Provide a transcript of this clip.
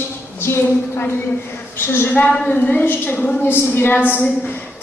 Dzień, który przeżywamy my, szczególnie Sybiracy.